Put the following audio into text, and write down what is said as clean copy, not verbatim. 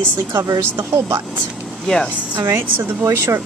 Obviously covers the whole butt. Yes. All right, so the Boyshort